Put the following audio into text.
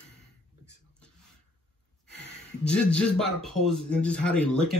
Just by the pose and just how they looking.